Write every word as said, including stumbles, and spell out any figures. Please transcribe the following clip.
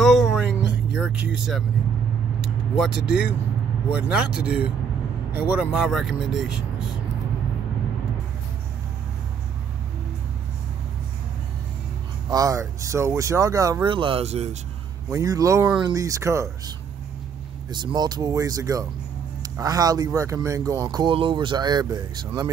Lowering your Q seventy. What to do, what not to do, and what are my recommendations. All right, so what y'all gotta realize is when you lowering these cars, it's multiple ways to go. I highly recommend going coilovers or airbags. And let me